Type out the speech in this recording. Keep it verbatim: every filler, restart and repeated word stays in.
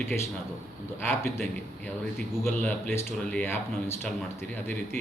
Application ಅದು ಒಂದು app ಇದ್ದಂಗೆ. ಯಾವ ರೀತಿ ಗೂಗಲ್ ಪ್ಲೇಸ್ಟೋರಲ್ಲಿ ಆ್ಯಪ್ ನಾವು ಇನ್ಸ್ಟಾಲ್ ಮಾಡ್ತೀರಿ, ಅದೇ ರೀತಿ.